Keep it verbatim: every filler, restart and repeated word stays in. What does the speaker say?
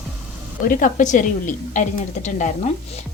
ഒരു കപ്പ് ചെറിയുള്ളി അരിഞ്ഞെടുത്തിട്ടുണ്ടായിരുന്നു.